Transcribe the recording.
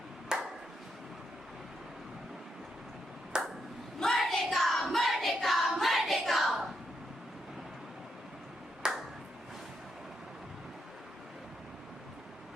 Merdeka, merdeka, merdeka!